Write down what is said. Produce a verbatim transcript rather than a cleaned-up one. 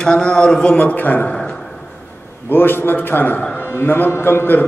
खाना और वो मत खाना, गोश्त मत खाना, नमक कम कर।